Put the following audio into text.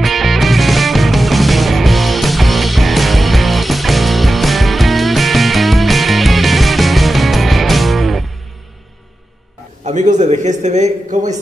Amigos de DGEST TV, ¿cómo están?